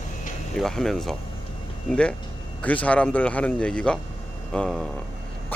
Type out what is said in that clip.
이거 하면서. 근데 그 사람들 하는 얘기가.